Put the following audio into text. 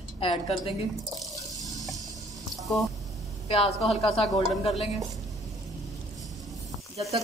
Add कर देंगे। प्याज को हल्का सा गोल्डन कर लेंगे। जब तक।